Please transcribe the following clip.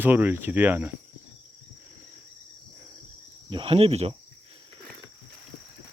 소를 기대하는 환엽이죠.